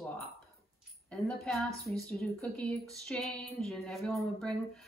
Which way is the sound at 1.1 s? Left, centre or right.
Centre.